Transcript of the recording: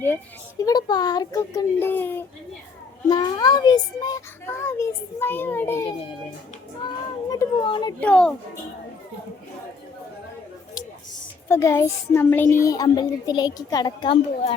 ഇവിടെ പാർക്കൊക്കെ ഉണ്ട്. ആ വിസ്മയ ഇവിടെ അങ്ങോട്ട് പോവാണ് കേട്ടോ. അപ്പൊ ഗൈസ്, നമ്മളിനി അമ്പലത്തിലേക്ക് കടക്കാൻ പോവാണ്.